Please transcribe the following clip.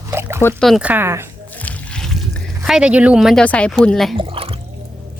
โคตรต้นข่าใครแต่อยู่หลุมมันจะใส่พุ่นเลย